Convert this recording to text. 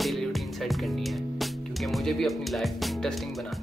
Daily routine set करनी है, क्योंकि मुझे भी अपनी लाइफ इंटरेस्टिंग बनानी।